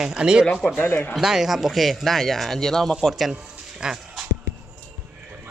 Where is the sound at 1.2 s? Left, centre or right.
Centre.